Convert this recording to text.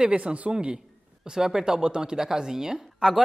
TV Samsung, você vai apertar o botão aqui da casinha. Agora